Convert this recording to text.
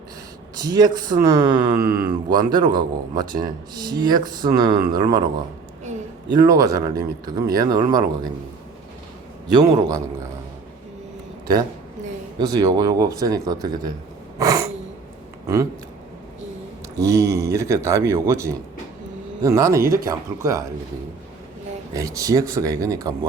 GX는 무한대로 가고, 맞지? CX는 얼마로 가? 1. 1로 가잖아, limit. 그럼 얘는 얼마로 가겠니? 0으로 가는 거야. 돼? 네. 그래서 요거 요거 없애니까 어떻게 돼? 2. 응? 2. 2. 이렇게 답이 요거지. 근데 나는 이렇게 안 풀 거야, 일일이. 네. 에이, GX가 이거니까.